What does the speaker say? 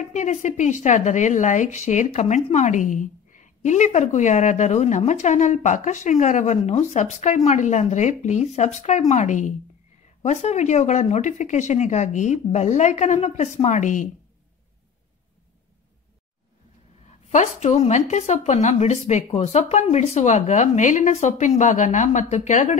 Chutney recipe ಇಷ್ಟ ಆದರೆ like, share, comment ಮಾಡಿ. ಇಲ್ಲಿವರೆಗೂ ಯಾರಾದರೂ ನಮ್ಮ ಚಾನಲ್ ಪಾಕಶೃಂಗಾರವನ್ನು ಸಬ್ಸ್ಕ್ರೈಬ್ ಮಾಡಿಲ್ಲ ಅಂದರೆ ಪ್ಲೀಸ್ ಸಬ್ಸ್ಕ್ರೈಬ್ ಮಾಡಿ. ಹೊಸ ವಿಡಿಯೋಗಳ ನೋಟಿಫಿಕೇಶನಿಗಾಗಿ ಬೆಲ್ ಐಕನ್ ಅನ್ನು ಪ್ರೆಸ್ ಮಾಡಿ. ಫಸ್ಟು ಮೆಂತ್ಯ ಸೊಪ್ಪನ್ನು ಬಿಡಿಸಬೇಕು. ಸೊಪ್ಪನ್ನು ಬಿಡಿಸುವಾಗ ಮೇಲಿನ ಸೊಪ್ಪಿನ ಭಾಗನ ಮತ್ತು ಕೆಳಗಡೆ